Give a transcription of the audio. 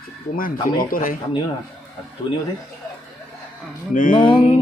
กุมารสิออกตัวใด ทำนิ้วนะชูนิ้วสิ หนึ่ง